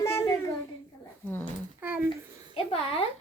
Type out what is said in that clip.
Golden colour. এবার।